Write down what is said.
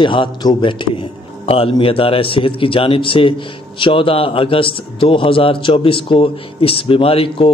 हाथ धो बैठे हैं। आलमी अदारा सेहत की जानिब से 14 अगस्त 2024 को इस बीमारी को।